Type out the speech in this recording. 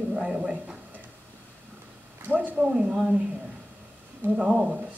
Right away. What's going on here with all of us?